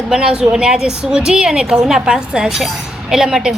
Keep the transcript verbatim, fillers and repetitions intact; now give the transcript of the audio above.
બનાવશું અને આજે સૂજી અને ઘઉંના પાસ્તા છે, એટલા માટે.